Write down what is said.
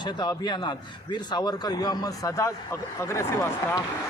स्वच्छता अभियानात वीर सावरकर युवा मंच सदांच अग्रेसीव आसता.